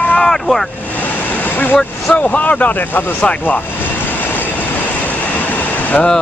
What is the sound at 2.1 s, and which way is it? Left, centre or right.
Speech, left.